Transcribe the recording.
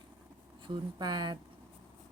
08